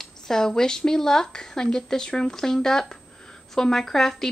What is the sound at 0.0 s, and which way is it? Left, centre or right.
A woman's voice, centre.